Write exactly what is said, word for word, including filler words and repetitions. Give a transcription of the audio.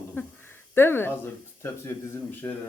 Değil mi? Hazır tepsiye dizilmiş şeyler.